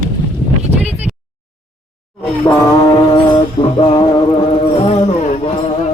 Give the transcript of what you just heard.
खिचडीचं.